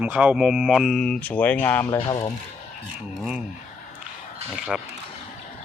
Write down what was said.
เข้ามุมมนสวยงามเลยครับผม นี่ครับ